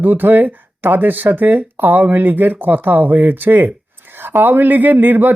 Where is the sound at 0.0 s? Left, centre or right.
Right.